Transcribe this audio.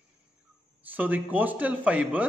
So the costal fibers